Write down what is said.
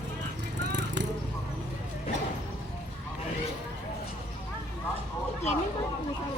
เขียนมันก็ปูส